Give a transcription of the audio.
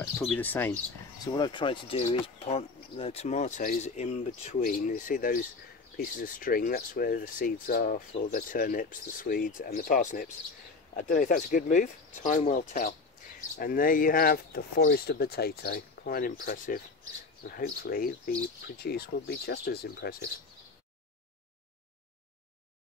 That's probably the same. So what I've tried to do is plant the tomatoes in between. You see those pieces of string? That's where the seeds are for the turnips, the swedes and the parsnips. I don't know if that's a good move. Time will tell. And there you have the forest of potato. Quite impressive. And hopefully the produce will be just as impressive.